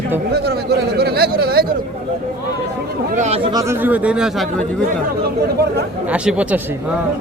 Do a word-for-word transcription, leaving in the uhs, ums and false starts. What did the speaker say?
আশি পঁচাশি।